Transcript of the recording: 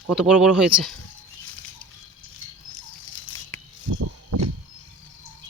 কত বড় বড় হয়েছে।